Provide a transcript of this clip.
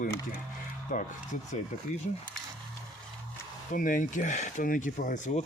Так, це цей так ріже. Тоненьке, тоненькі пагайці. От.